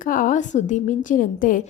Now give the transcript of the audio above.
ಆ ಸುದ್ದಿ ಮಿಂಚಿನಂತೆ.